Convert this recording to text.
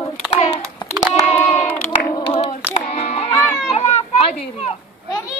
Hajde, Iria.